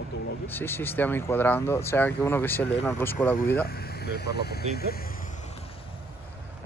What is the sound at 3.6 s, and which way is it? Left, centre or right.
Speech, left.